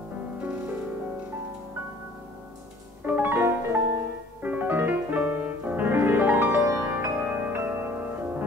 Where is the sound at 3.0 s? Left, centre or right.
Right.